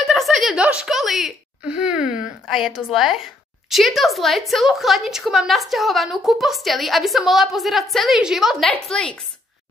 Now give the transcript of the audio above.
Zajtra sa ide do školy. A je to zlé? Či je to zlé? Celú chladničku mám nasťahovanú ku posteli, aby som mohla pozerať celý život Netflix.